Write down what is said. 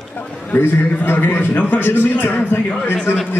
Raise your hand if you got a question. No questions. See you later. Thank you.